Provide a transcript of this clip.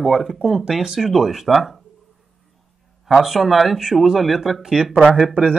Agora que contém esses dois, tá? Racionais, a gente usa a letra Q para representar.